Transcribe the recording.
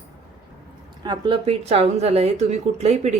आपलं पीठ चाळून झालं आहे. तुम्ही कुठलंही पीठ.